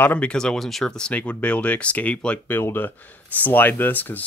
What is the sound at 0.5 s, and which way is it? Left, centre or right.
Speech, centre.